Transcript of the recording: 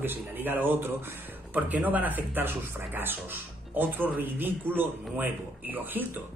Que si la liga lo otro, porque no van a aceptar sus fracasos. Otro ridículo nuevo. Y ojito,